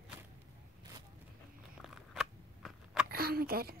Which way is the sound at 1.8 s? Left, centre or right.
Centre.